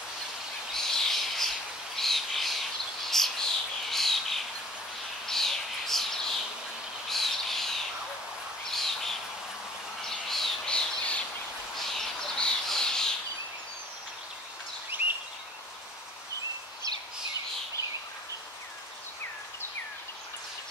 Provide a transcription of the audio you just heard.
(no speech)